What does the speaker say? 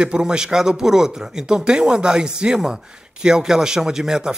Por uma escada ou por outra. Então tem um andar em cima, que é o que ela chama de meta.